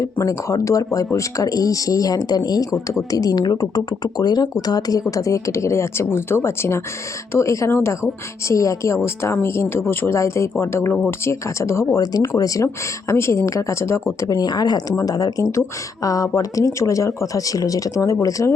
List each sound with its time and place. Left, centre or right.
0.0 s speech: left
2.8 s speech: left
8.4 s speech: left
9.4 s a woman's voice: left
14.3 s speech: left
16.0 s speech: left